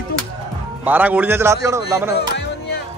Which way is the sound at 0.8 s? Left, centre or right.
Centre.